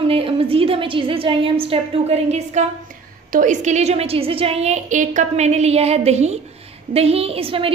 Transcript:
हमने मज़ीद हमें चीज़ें चाहिए, हम स्टेप 2 करेंगे इसका। तो इसके लिए जो हमें चीज़ें चाहिए, 1 कप मैंने लिया है दही। दही इसमें मेरी